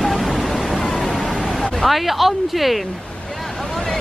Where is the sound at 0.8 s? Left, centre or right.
Centre.